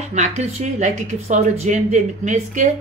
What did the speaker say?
مع كل شيء. ليكي كيف صارت جامدة متماسكة.